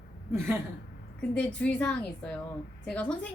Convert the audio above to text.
근데 주의사항이 있어요. 제가 선생님.